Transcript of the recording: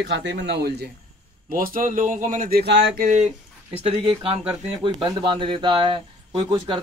खाते में ना उलझें। बहुत से लोगों को मैंने देखा है कि इस तरीके के काम करते हैं, कोई बंद बांध लेता है, कोई कुछ करता।